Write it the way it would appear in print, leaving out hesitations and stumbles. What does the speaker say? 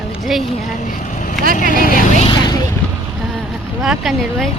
હવે જઈએ હાલે. હા, વાંકાનેર ભાઈ.